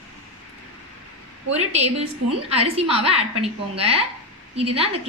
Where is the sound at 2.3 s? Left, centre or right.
Centre.